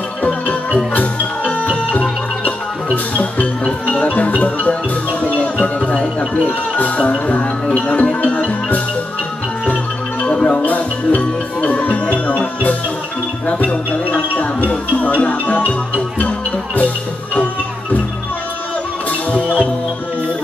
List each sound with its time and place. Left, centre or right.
0.3 s music: left
6.8 s music: left
10.2 s music: left
16.7 s music: left